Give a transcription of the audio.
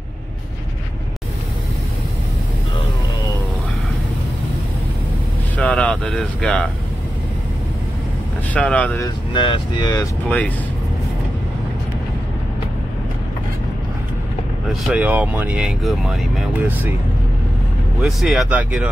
Oh. Shout out to this guy. And shout out to this nasty ass place. Let's say all money ain't good money, man. We'll see. We'll see after I get